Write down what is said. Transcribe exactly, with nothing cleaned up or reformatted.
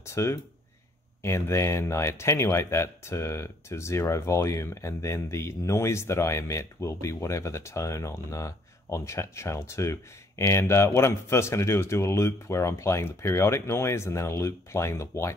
two, and then I attenuate that to, to zero volume, and then the noise that I emit will be whatever the tone on, uh, on ch channel two. And uh, what I'm first gonna do is do a loop where I'm playing the periodic noise and then a loop playing the white